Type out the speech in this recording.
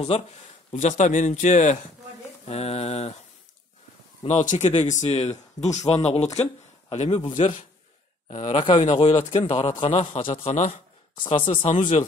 Бул жакта менимче мына чекедегиси душ, ванна болот экен. Ал эми бул жер раковина коюлат экен, даараткана, ажаткана, кыскасы, санузел.